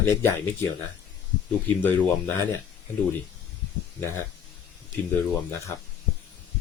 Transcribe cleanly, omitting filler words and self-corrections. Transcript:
เล็กใหญ่ไม่เกี่ยวนะ ดูพิมพ์โดยรวมนะเนี่ยท่านดูดิ นะฮะ พิมพ์โดยรวมนะครับ